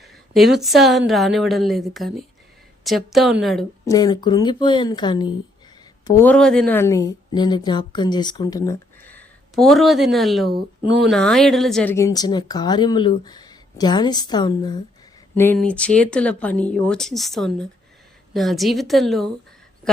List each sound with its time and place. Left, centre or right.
0.0 s speech: centre
3.8 s a woman's voice: centre